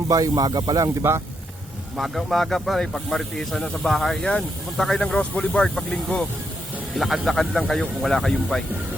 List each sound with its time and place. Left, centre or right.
0.1 s speech: right
2.0 s speech: centre
6.9 s speech: centre